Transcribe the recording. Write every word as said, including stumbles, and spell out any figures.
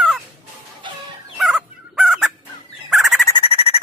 (no speech)